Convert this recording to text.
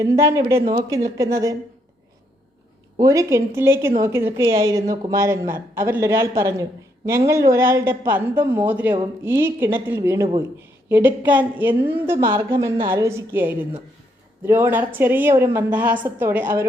എന്താണ് ഇവിടെ നോക്കി നിൽക്കുന്നത്? ഒരു കിണറ്റിലേക്ക് നോക്കി നിൽക്കുകയായിരുന്നു കുമാരന്മാർ. അവരിലൊരാൾ പറഞ്ഞു, ഞങ്ങളിൽ ഒരാളുടെ പന്തും മോതിരവും ഈ കിണറ്റിൽ വീണുപോയി. എടുക്കാൻ എന്തു മാർഗമെന്ന് ആലോചിക്കുകയായിരുന്നു. ദ്രോണർ ചെറിയ ഒരു മന്ദഹാസത്തോടെ.